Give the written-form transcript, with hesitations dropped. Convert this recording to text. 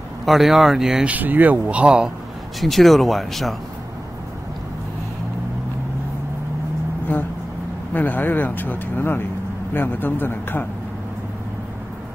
2022年11月5号，星期六的晚上。你看，那里还有辆车停在那里，亮个灯在那看。